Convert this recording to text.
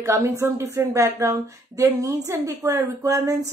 Coming from different background, their needs and requirements.